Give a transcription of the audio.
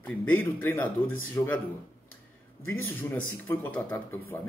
Primeiro treinador desse jogador. O Vinícius Júnior, assim que foi contratado pelo Flamengo,